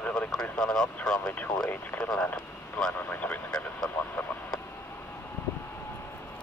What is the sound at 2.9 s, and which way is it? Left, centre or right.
Speech, left.